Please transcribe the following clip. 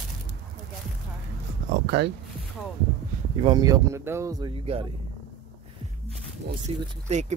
We got the car. Okay. Cold though. You want me to open the doors or you got it? You want to see what you think?